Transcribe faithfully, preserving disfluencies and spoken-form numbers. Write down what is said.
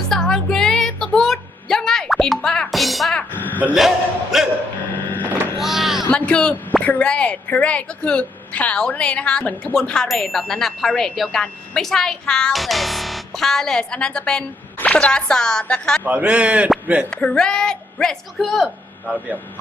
ภาษาอังกฤษต้องพูดยังไง อินมาก อินมาก Parade red. มันคือ parade parade ก็คือแถวนั่นเองนะคะ เหมือนขบวนพาเหรดแบบนั้นนะ parade เดียวกัน ไม่ใช่ palace palace อันนั้นจะเป็นปราสาทนะคะ Parade red. Parade red ก็คือ ระเบียบ.